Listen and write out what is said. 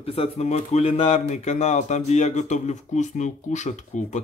Подписаться на мой кулинарный канал, там, где я готовлю вкусную кушетку.